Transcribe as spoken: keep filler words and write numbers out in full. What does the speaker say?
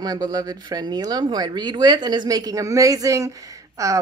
My beloved friend Neelam, who I read with and is making amazing uh,